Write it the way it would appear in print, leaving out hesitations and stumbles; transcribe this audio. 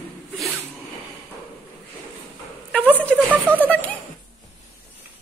Eu vou sentir tanta falta daqui.